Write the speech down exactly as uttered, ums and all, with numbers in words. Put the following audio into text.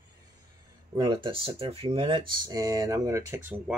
We're gonna let that sit there a few minutes, and I'm gonna take some white.